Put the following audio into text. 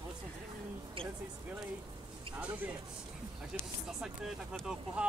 Tohle jsou zřejmě v téhle skvělé nádobě. Takže to si zasaďte takhle toho poháru.